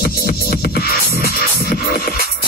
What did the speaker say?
(no speech)